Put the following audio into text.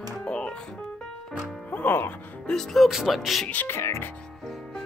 Oh, this looks like cheesecake.